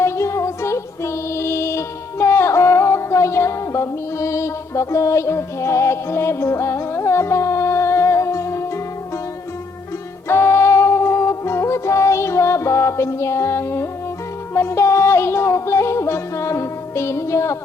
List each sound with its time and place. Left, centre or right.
0.0 s music: left
10.2 s music: left